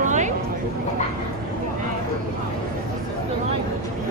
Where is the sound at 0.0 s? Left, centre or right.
Right.